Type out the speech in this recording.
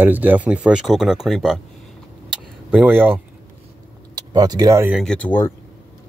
That is definitely fresh coconut cream pie. But anyway, y'all, about to get out of here and get to work.